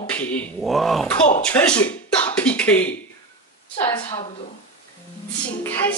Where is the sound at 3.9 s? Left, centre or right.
Centre.